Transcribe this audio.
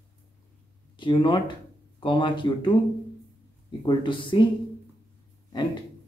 Q0 comma Q2 equal to C and